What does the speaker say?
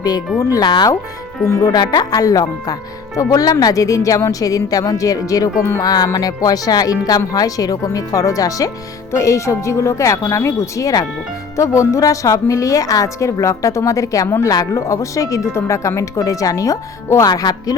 বেগুন, লাউ, কুমড়ো ডাঁটা আর লঙ্কা। তো বললাম না, যেদিন যেমন সেদিন তেমন, যেরকম মানে পয়সা ইনকাম হয় সেরকমই খরচ আসে। তো এই সবজিগুলোকে এখন আমি গুছিয়ে রাখবো। তো বন্ধুরা, সব মিলিয়ে আজকের ব্লগটা তোমাদের কেমন লাগলো অবশ্যই কিন্তু তোমরা কমেন্ট করে জানিও। ও আর হাফ কিলো।